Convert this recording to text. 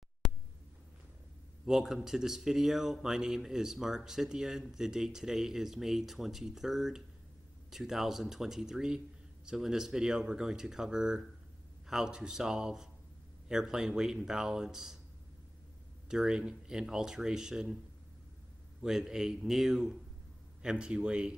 Welcome to this video. My name is Mark Scythian. The date today is May 23rd, 2023. So in this video, we're going to cover how to solve airplane weight and balance during an alteration with a new empty weight.